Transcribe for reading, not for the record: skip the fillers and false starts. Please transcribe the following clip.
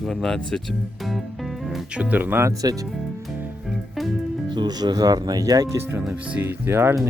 12, 14. Дуже гарна якість, вони всі ідеальні.